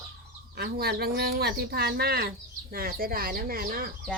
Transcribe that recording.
อ่ะงวดบางเรื่องงวดที่ผ่านมาน่าเสียดายนะแม่เนาะ จ้